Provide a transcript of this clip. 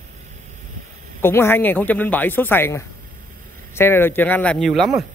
Cũng 2007 số sàn nè. Xe này là Trần Anh làm nhiều lắm rồi.